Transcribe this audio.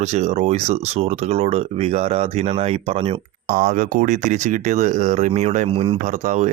Royce സുഹൃത്തുക്കളോട് വികാരാധീനനായി പറഞ്ഞു. ആകെക്കൂടി തിരിച്ചു കിട്ടിയത് റിമിയുടെ മുൻ ഭർത്താവ്.